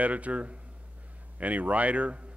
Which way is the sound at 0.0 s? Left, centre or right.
Right.